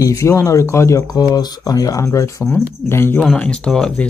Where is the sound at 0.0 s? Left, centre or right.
Left.